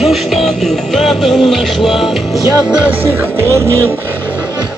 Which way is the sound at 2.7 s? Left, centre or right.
Centre.